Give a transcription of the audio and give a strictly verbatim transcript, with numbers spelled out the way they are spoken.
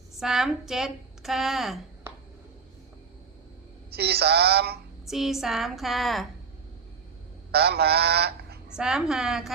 สามเจ็ดค่ะ สี่สาม สี่สามค่ะ สามห้า สามห้าค